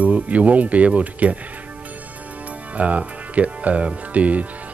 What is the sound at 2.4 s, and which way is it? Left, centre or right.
Music, right.